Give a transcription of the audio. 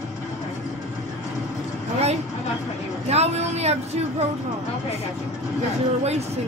Okay? I got my Now we only have 2 protons. Okay, I got you. Because you're wasting.